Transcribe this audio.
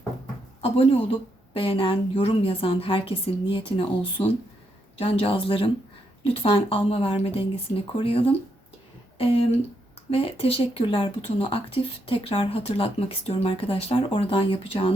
Abone olup beğenen, yorum yazan herkesin niyetine olsun. Cancağızlarım, lütfen alma verme dengesini koruyalım. Ve teşekkürler butonu aktif. Tekrar hatırlatmak istiyorum arkadaşlar. Oradan yapacağınız.